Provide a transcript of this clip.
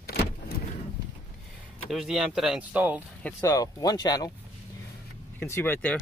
There's the amp that I installed. It's one channel. You can see right there.